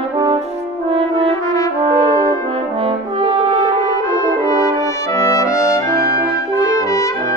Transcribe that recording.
(no speech)